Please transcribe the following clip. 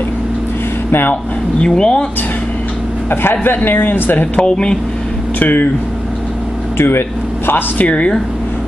Now, I've had veterinarians that have told me to do it posterior.